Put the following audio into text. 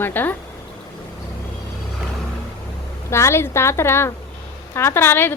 అనమాట. రాలేదు తాతరా, తాత రాలేదు.